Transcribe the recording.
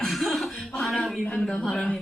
바람이 분다, 바람이.